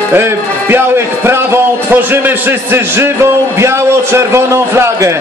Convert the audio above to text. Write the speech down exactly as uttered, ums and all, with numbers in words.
Białych prawą, tworzymy wszyscy żywą, biało-czerwoną flagę.